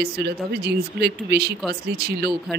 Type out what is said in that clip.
এসেছিলো। তবে জিন্সগুলো একটু বেশি কস্টলি ছিল ওখানে।